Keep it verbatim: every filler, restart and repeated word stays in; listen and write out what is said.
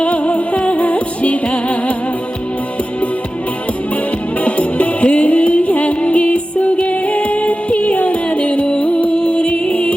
갑시다. 그 향기 속에 피어나는 우리.